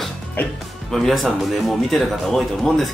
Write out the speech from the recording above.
はい。まあ、皆さんもね、もう見てる方多いと思うんです。